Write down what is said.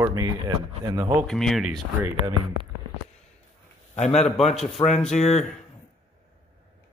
Me, and the whole community is great. I mean, I met a bunch of friends here.